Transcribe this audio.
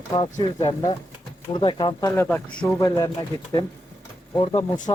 Tavsiye üzerine buradaki Antalya'daki şubelerine gittim. Orada Musa